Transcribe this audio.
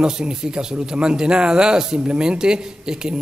No significa absolutamente nada, simplemente es que